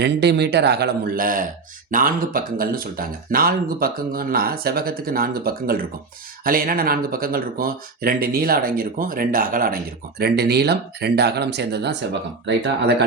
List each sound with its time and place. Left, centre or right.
0.0 s speech: right